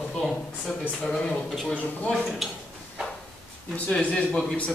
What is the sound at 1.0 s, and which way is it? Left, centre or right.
A man's voice, centre.